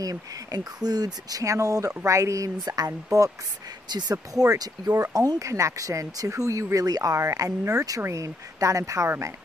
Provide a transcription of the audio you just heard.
Includes channeled writings and books to support your own connection to who you really are and nurturing that empowerment.